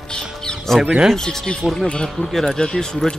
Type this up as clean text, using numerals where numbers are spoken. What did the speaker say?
1764 में भरतपुर के राजा थे सूरज।